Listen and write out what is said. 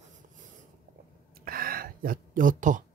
옅어.